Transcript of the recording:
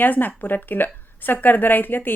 आज नागपुरात केलं. सक्करदरा इथल्या.